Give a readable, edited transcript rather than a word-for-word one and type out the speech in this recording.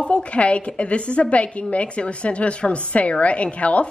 Waffle cake. This is a baking mix. It was sent to us from Sarah in California.